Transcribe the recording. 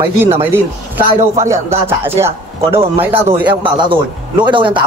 Máy zin là máy zin, sai đâu phát hiện ra trả xe, còn đâu mà máy ra rồi em cũng bảo ra rồi, lỗi đâu em tả.